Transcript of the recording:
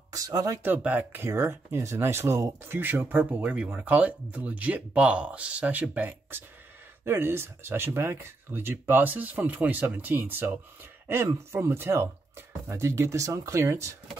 I like the back here. It's a nice little fuchsia, purple, whatever you want to call it. The Legit Boss, Sasha Banks. There it is, Sasha Banks, Legit Boss. This is from 2017, so, and from Mattel. I did get this on clearance.